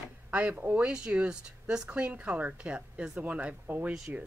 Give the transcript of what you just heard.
I have always used this Kleancolor kit is the one I've always used.